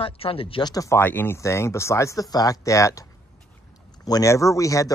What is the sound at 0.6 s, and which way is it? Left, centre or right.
Speech, left.